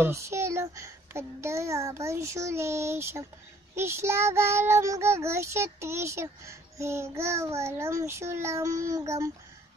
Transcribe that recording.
पद्मनाभं सुरेशं विश्लागालं गगशत्रिशं मेघवलं शुलं गम.